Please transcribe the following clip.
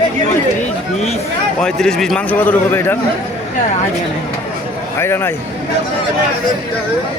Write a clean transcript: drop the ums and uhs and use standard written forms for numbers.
35-20। মাংস কতটুকু হবে এটা? আইডিয়া নাই।